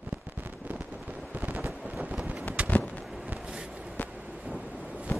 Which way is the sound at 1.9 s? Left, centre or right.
Right.